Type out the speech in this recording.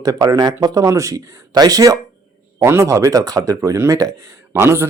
পারে না একমাত্র মানুষই, তাই সে অন্যভাবে তার খাদ্যের প্রয়োজন মেটায়। মানুষ যদি